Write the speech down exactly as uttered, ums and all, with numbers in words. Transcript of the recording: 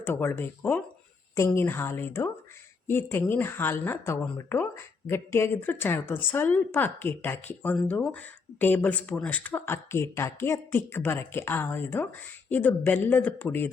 ತೊಗೊಳ್ಬೇಕು. ತೆಂಗಿನ ಹಾಲು ಇದು. ಈ ತೆಂಗಿನ ಹಾಲನ್ನ ತೊಗೊಂಡ್ಬಿಟ್ಟು ಗಟ್ಟಿಯಾಗಿದ್ದರೂ ಚೆನ್ನಾಗಿರುತ್ತೆ. ಒಂದು ಸ್ವಲ್ಪ ಅಕ್ಕಿ ಹಿಟ್ಟು ಹಾಕಿ, ಒಂದು ಟೇಬಲ್ ಸ್ಪೂನಷ್ಟು ಅಕ್ಕಿ ಹಿಟ್ಟು ಹಾಕಿ, ಅದು ತಿಕ್ ಬರೋಕ್ಕೆ. ಇದು ಇದು ಬೆಲ್ಲದ ಪುಡಿ.